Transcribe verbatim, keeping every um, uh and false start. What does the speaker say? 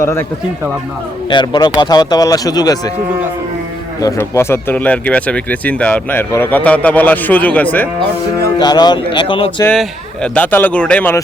করার একটা চিন্তা ভাবনা আছে। এরপরও কথাবার্তা বলার সুযোগ আছে। সুযোগ আছে। দর্শক, পঁচাত্তর হলে আর কি বেচা বিক্রি চিন্তা ভাবনা, এরপরও কথাবার্তা বলার সুযোগ আছে, কারণ এখন হচ্ছে দাতালা গরুটাই মানুষ।